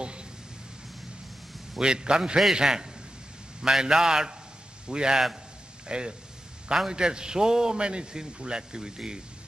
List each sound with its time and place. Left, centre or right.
1.8 s a man's voice: centre